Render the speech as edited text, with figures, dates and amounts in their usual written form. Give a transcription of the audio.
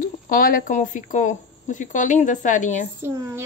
Olha como ficou. Não ficou linda, Sarinha? Sim.